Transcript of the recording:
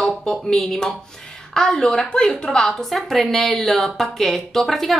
Troppo minimo. Allora, poi ho trovato sempre nel pacchetto praticamente